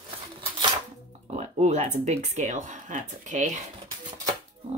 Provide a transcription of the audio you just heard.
Oh, that's a big scale. That's okay.